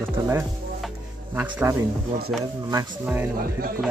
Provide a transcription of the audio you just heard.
जस्तो लाग्यो। मास्क लाएर हिँड्नुपर्छ यार, मास्क लगाएन भने फेरि पुरा।